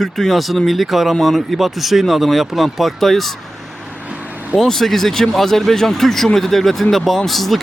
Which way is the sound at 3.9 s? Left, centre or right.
Right.